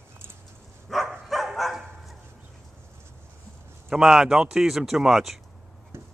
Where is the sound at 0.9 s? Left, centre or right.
Centre.